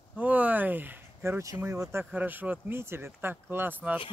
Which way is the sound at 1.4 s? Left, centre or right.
Right.